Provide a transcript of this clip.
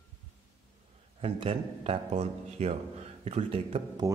And then tap on here. It will take the port.